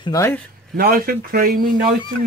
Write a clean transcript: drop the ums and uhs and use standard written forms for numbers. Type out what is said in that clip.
Nice. Nice and creamy, nice and